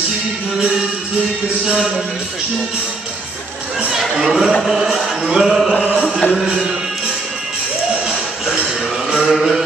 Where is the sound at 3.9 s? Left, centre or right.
Centre.